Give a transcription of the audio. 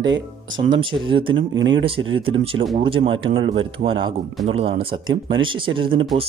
സ്വന്തം ശരീരത്തിനും ഇണയുടെ ശരീരത്തിലും ചില ഊർജ്ജ മാറ്റങ്ങൾ വരുത്തുവാനാകും എന്നുള്ളതാണ് സത്യം. മനുഷ്യ ശരീരത്തിന്.